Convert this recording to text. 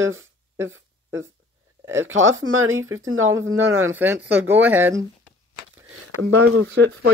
It costs money, $15.99, so go ahead and buy those shits for